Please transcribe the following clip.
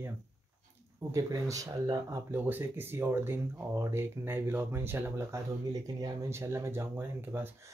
Okay फिर इंशाल्लाह आप लोगों से किसी और दिन और एक नए व्लॉग में इंशाल्लाह मुलाकात होगी। लेकिन यार मैं इंशाल्लाह मैं जाऊँगा इनके पास।